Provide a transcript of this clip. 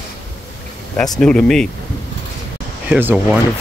That's new to me. Here's a wonderful